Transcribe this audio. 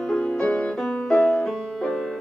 (no speech)